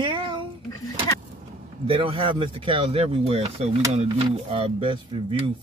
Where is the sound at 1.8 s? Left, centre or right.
Right.